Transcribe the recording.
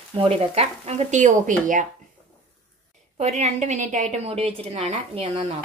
മൂടി വെക്കാം. നമുക്ക് തീ ഓഫ് ചെയ്യാം. ഇപ്പോൾ ഒരു 2 മിനിറ്റായിട്ട് മൂടി വെച്ചിരുന്നതാണ്. ഇനി ഒന്ന് നോക്കാം.